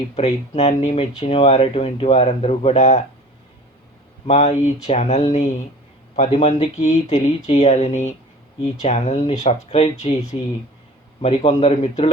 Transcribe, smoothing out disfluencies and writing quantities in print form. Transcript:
ప్రయత్నాన్ని మెచ్చిన వారటువంటి వారందరూ కూడా మా ఈ ఛానల్ని 10 మందికి తెలియచేయాలని ఈ ఛానల్ని సబ్స్క్రైబ్ చేసి మరికొందరు మిత్రులు.